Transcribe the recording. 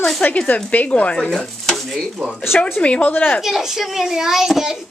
Looks like it's a big one. That's like a grenade launcher. Show it to me. Hold it up. It's going to shoot me in the eye again.